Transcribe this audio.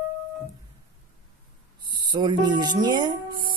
Соль нижняя.